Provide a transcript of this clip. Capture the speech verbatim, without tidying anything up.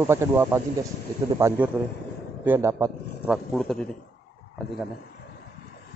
Pakai dua pancing guys, itu di panjur tadi. Itu yang dapat truk puluh tadi nih pancingannya.